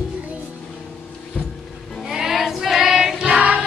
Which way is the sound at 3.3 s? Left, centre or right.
Right.